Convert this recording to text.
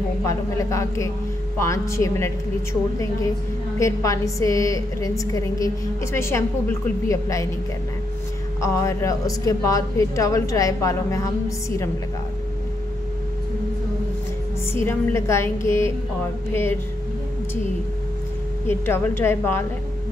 वो बालों में लगा के 5-6 मिनट के लिए छोड़ देंगे, फिर पानी से रिंस करेंगे। इसमें शैम्पू बिल्कुल भी अप्लाई नहीं करना है। और उसके बाद फिर टॉवल ड्राई बालों में हम सीरम लगा देंगे, सीरम लगाएंगे। और फिर जी ये टॉवल ड्राई बाल है।